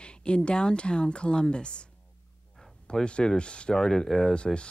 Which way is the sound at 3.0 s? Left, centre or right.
Left.